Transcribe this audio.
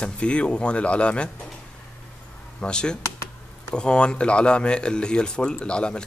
فيه، وهون العلامة، ماشي، وهون العلامة اللي هي ال full، العلامة.